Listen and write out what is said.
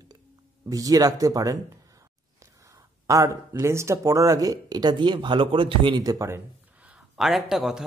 ভিজিয়ে রাখতে পারেন। আর লেন্সটা পরার আগে এটা দিয়ে ভালো করে ধুয়ে নিতে পারেন। আর একটা কথা।